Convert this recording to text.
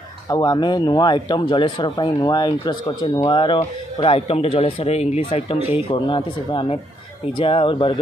ଆଉ ଆମେ ନୂଆ ଆଇଟମ୍ ଜଳେଶ୍ୱର ପାଇଁ ନୂଆ ଇଣ୍ଟରେଷ୍ଟ କରୁଛେ, ନୂଆର ପୁରା ଆଇଟମ୍ଟେ। ଜଳେଶ୍ୱରରେ ଇଂଲିଶ ଆଇଟମ୍ କେହି କରୁନାହାନ୍ତି, ସେଥିପାଇଁ ଆମେ ପିଜା ଆଉ ବର୍ଗର।